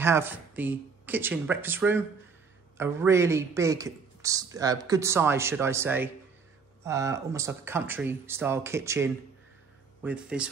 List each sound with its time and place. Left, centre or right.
0.0 s a man's voice: centre